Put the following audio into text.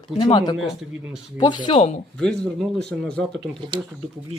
Нема По чому такого. внести відомості в По ЄРДР? всьому. Ви звернулися на запитом про доступ до публічної.